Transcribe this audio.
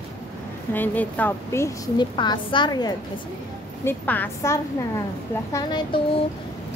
Nah, ini topi, sini pasar ya guys. Ini pasar. Nah, sebelah sana itu.